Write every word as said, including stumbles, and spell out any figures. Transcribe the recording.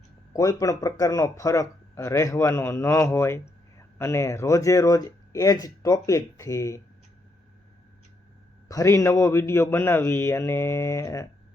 કોઈ પણ પ્રકારનો ફરક રહેવાનો ન હોય અને રોજે રોજ એ જ ટોપિકથી ફરી નવો વિડીયો બનાવી અને.